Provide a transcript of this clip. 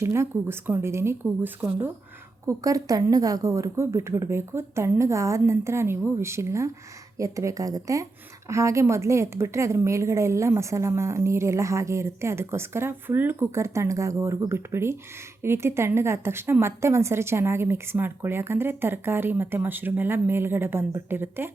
ವಿಶಿಲ್ನ ಕೂಗಿಸ್ಕೊಂಡಿದ್ದೀನಿ. ಕೂಗಿಸ್ಕೊಂಡು cooker ತಣ್ಣಗಾಗೋವರೆಗೂ ಬಿಟ್ಬಿಡಬೇಕು. ತಣ್ಣಗಾದ ನಂತರ ನೀವು ವಿಶಿಲ್ನ ಎತ್ತಬೇಕಾಗುತ್ತೆ. ಹಾಗೆ ಮೊದಲೇ ಎತ್ತಿಬಿಟ್ರೆ ಅದ್ರ ಮೇಲ್ಗಡೆ ಎಲ್ಲ ಮಸಾಲ ನೀರೆಲ್ಲ ಹಾಗೆ ಇರುತ್ತೆ. ಅದಕ್ಕೋಸ್ಕರ ಫುಲ್ ಕುಕ್ಕರ್ ತಣ್ಣಗಾಗೋವರೆಗೂ ಬಿಟ್ಬಿಡಿ. ಈ ರೀತಿ ತಣ್ಣಗಾದ ತಕ್ಷಣ ಮತ್ತೆ ಒಂದ್ಸರಿ ಚೆನ್ನಾಗಿ ಮಿಕ್ಸ್ ಮಾಡ್ಕೊಳ್ಳಿ. ಯಾಕಂದರೆ ತರಕಾರಿ ಮತ್ತು ಮಶ್ರೂಮ್ ಎಲ್ಲ ಮೇಲ್ಗಡೆ ಬಂದುಬಿಟ್ಟಿರುತ್ತೆ.